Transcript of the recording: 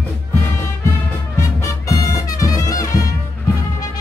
(no speech)